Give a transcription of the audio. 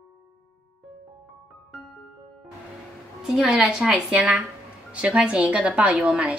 今天我又来吃海鲜啦，10块钱一个的鲍鱼，我买了。